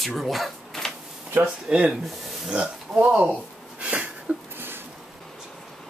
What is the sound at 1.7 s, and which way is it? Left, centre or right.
Speech, centre.